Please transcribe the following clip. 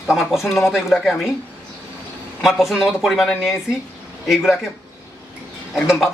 তো আমার পছন্দ মতো এগুলাকে আমি আমার পছন্দ মতো পরিমাণে নিয়ে এসেছি। এইগুলাকে একদম।